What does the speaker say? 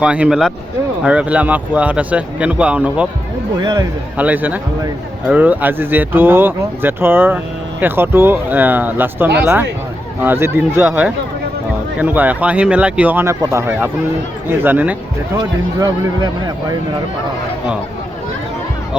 আহি মেলাত আৰু এইফালে আমাৰ খুৰাহঁত আছে। কেনেকুৱা অনুভৱ? বঢ়িয়া লাগিছে। ভাল লাগিছেনে? ভাল লাগিছে। আৰু আজি যিহেতু জেঠৰ শেষতো লাষ্টৰ মেলা, আজি দিন যোৱা হয়। কেনেকুৱা 180 মেলা কিহৰ কাৰণে পতা হয় আপুনি জানেনে? জেঠৰ দিন যোৱা বুলি পেলাই মানে 180 মেলাটো পতা হয়। অঁ।